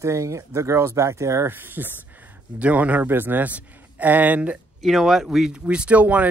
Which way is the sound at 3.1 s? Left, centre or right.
Right.